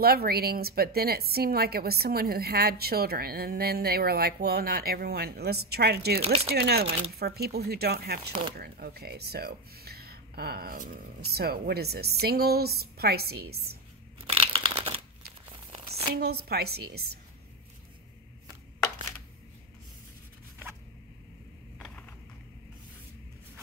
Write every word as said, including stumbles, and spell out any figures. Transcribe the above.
Love readings, but then it seemed like it was someone who had children, and then they were like, well, not everyone. Let's try to do, let's do another one for people who don't have children. Okay, so, um, so what is this? Singles Pisces. Singles Pisces.